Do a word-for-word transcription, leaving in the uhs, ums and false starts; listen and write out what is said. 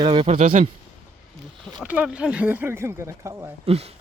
Wafer થશે ને? આટલા આટલા વેફર કેમ કરે ખાવા?